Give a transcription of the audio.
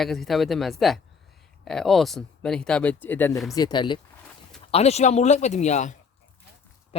Herkes hitap edemez de. Olsun. Bana hitap edenlerimiz yeterli. Anne şu ben marul ekmedim ya.